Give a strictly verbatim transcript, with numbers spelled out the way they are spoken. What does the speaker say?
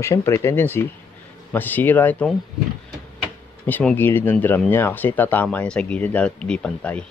Siyempre, tendency, masisira itong mismong gilid ng drum niya kasi tatama yan sa gilid dahil di pantay.